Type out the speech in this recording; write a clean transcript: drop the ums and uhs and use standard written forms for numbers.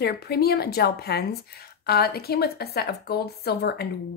They're premium gel pens. They came with a set of gold, silver, and